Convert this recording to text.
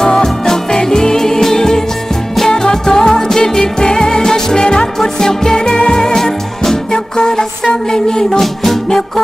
Tão feliz. Quero a dor de viver, a esperar por seu querer. Meu coração menino, meu coração.